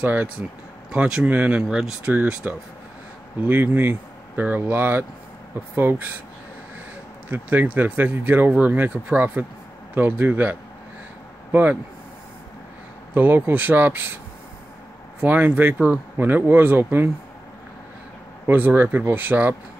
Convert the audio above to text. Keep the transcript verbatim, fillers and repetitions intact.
Sites and punch them in and register your stuff. Believe me, there are a lot of folks that think that if they could get over and make a profit, they'll do that. But the local shops, Flying Vapor, when it was open, was a reputable shop.